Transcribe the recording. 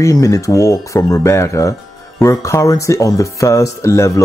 3-minute walk from Ribera. We're currently on the first level